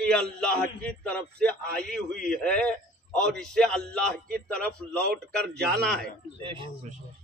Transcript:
ये अल्लाह की तरफ से आई हुई है और इसे अल्लाह की तरफ लौट कर जाना है।